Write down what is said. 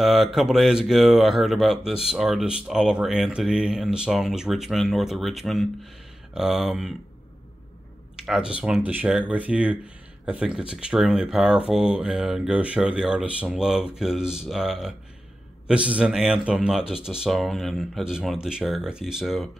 A couple days ago, I heard about this artist, Oliver Anthony, and the song was Richmond, North of Richmond. I just wanted to share it with you. I think it's extremely powerful, and go show the artist some love because this is an anthem, not just a song, and I just wanted to share it with you. So.